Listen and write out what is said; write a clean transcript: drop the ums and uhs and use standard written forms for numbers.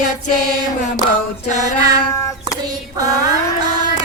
છે બહુચરા શ્રીફળ.